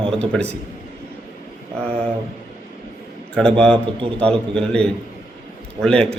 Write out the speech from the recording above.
ಹೊರತುಪಡಿಸಿ ಕಡಬ, ಪುತ್ತೂರು ತಾಲೂಕುಗಳಲ್ಲಿ ಒಳ್ಳೆಯ.